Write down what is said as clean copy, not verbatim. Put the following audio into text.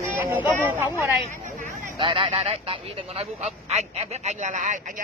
Anh đừng có vu khống ở đây. Đây, đây, đây, đây, đại úy đừng có nói vu khống. Anh, em biết anh là ai, anh.